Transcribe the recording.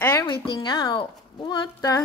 Everything out. What the